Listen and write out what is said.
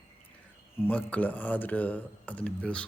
ಮಕ್ಕಳು ಆದ್ರೆ ಅದನ್ನು ಬೆಳೆಸೋ.